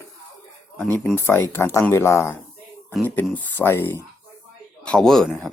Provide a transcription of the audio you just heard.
อันนี้เป็นไฟการตั้งเวลา อันนี้เป็นไฟ power นะครับ